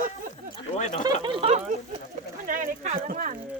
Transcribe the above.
โอ้ยเนาะ มันได้อันนี้ขาดแล้วมั้ง